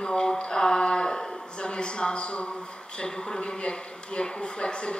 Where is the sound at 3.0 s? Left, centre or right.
Left.